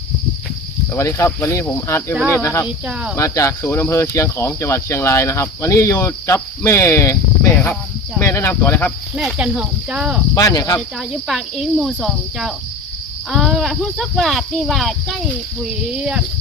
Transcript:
สวัสดีครับ วันนี้ผมอาร์ตเอเวอเรสต์นะครับ เจ้า มาจากศูนย์อำเภอเชียงของจังหวัดเชียงรายนะครับ วันนี้อยู่กับแม่แม่ครับ เจ้า แม่แนะนำตัวเลยครับ แม่จันหอมเจ้า บ้านอย่างครับ เจ้าอยู่ปากอิงหมู่2เจ้า รู้สึกว่าที่ว่าใจปุ๋ย